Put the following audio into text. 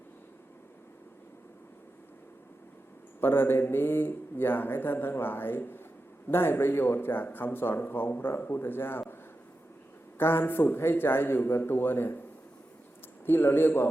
ประเด็นนี้อยากให้ท่านทั้งหลาย ได้ประโยชน์จากคำสอนของพระพุทธเจ้า การฝึกให้ใจอยู่กับตัวเนี่ย ที่เราเรียกว่า